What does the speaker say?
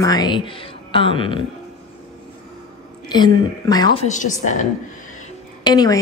In my office just then. Anyway,